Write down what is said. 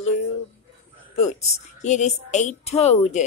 Blue boots. Here is a toad.